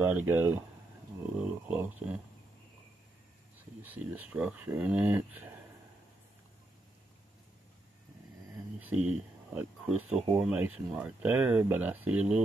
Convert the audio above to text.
Try to go a little closer so you see the structure in it. And you see like crystal formation right there, but I see a little.